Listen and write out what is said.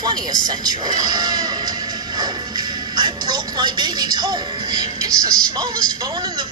20th century. I broke my baby toe. It's the smallest bone in the